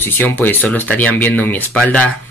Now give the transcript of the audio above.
Posición, pues solo estarían viendo mi espalda.